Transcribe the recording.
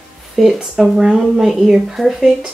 Fits around my ear perfect.